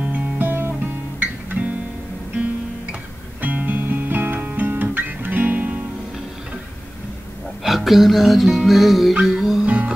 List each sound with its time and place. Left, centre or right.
0.0 s music: right
1.2 s guitar: right
3.3 s music: right
7.6 s music: centre
9.7 s music: right